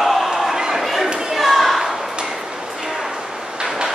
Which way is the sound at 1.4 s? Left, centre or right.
Centre.